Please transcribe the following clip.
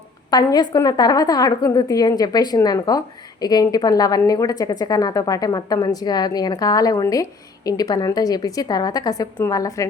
పని చేసుకున్న తర్వాత ఆడుకుందు తీయని చెప్పేసింది అనుకో, ఇక ఇంటి పనులు అవన్నీ కూడా చకచక నాతో పాటే మొత్తం మంచిగా వెనకాలే ఉండి ఇంటి పని అంతా చేపించి తర్వాత కాసేపు వాళ్ళ ఫ్రెండ్.